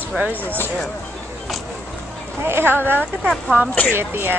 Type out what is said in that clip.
Roses too. Hey, Hilda, look at that palm tree at the end.